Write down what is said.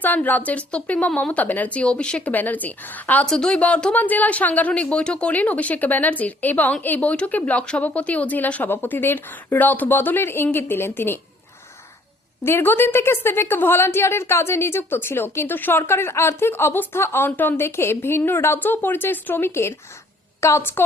চান রাজ্যের সুপ্রিমো মমতা ব্যানার্জি ও অভিষেক ব্যানার্জি। আজ দুই বর্ধমান জেলায় সাংগঠনিক বৈঠক করলেন অভিষেক ব্যানার্জির এবং এই বৈঠকে ব্লক সভাপতি ও জেলা সভাপতিদের রথ বদলের ইঙ্গিত দিলেন তিনি। দীর্ঘদিন থেকে সিভিক ভলান্টিয়ারের কাজে নিযুক্ত ছিল, কিন্তু সরকারের আর্থিক অবস্থা অনটন দেখে ভিন্ন রাজ্য পরিযায়ী শ্রমিকের কাজ।